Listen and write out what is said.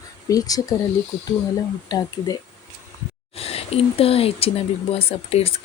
ವೀಕ್ಷಕರಲ್ಲಿ ಕುತೂಹಲ ಹುಟ್ಟಾಕಿದೆ. ಇಂತಹ ಹೆಚ್ಚಿನ big boss updates.